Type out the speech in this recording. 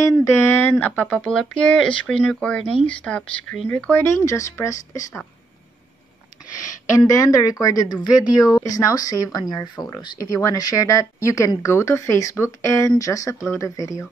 And then a pop-up will appear, screen recording, stop screen recording, just press stop. And then the recorded video is now saved on your photos. If you want to share that, you can go to Facebook and just upload the video.